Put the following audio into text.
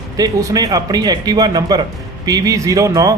تے اس نے اپنی Activa number PB09۔